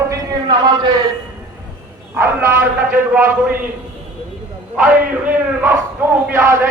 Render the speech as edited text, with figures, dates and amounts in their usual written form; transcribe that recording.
প্রতিদিন নামাজে আল্লাহর কাছে দোয়া করি, গায়রিল মাগদুবি।